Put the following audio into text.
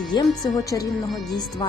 Цього чарівного дійства.